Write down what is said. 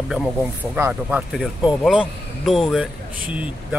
Abbiamo convocato parte del popolo dove ci